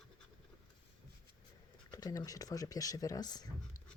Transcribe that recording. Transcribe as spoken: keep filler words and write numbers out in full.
Tutaj nam się tworzy pierwszy wyraz.